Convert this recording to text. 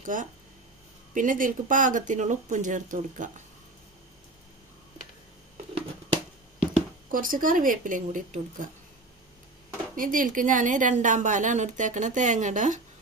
പിന്നെ ഇതിലേക്ക് പാകത്തിനുള്ള ഉപ്പും ചേർത്ത് കൊടുക്കുക. കുറച്ച് കറിവേപ്പിലയും കൂടി ഇട്ട് കൊടുക്കുക. ഇനി ഇതിലേക്ക് ഞാൻ രണ്ടാം പാലാണ് എടുത്തേക്കണ. തേങ്ങയുടെ.